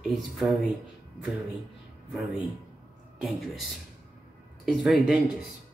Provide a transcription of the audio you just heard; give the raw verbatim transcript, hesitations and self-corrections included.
It's very, very, very dangerous. It's very dangerous.